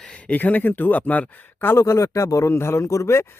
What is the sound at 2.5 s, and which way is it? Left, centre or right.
Speech, left.